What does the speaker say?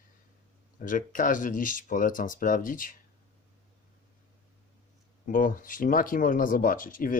Także każdy liść polecam sprawdzić, bo ślimaki można zobaczyć i